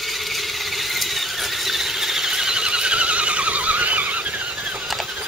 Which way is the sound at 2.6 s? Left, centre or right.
Right.